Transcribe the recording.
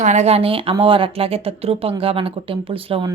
అనగానే అమ్మవారు అట్లాగే తత్రూపంగా మనకు టెంపుల్స్లో.